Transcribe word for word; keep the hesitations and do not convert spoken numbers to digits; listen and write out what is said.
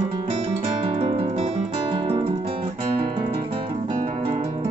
(no speech)